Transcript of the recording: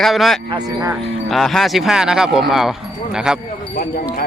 ครับพี่น้อย 55 55นะครับผมเอานะครับ บ้านยังไทย